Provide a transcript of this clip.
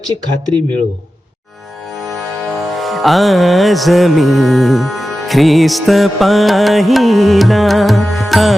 खात्री मिळो. आज मी ख्रिस्त पाहिला.